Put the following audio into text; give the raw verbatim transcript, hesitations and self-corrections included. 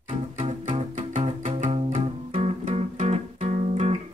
(no speech)